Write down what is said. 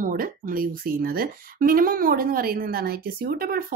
Mode നമ്മൾ use ചെയ്യുന്നത്. Minimum mode എന്ന് പറയുന്നത് എന്താണ്? It suitable.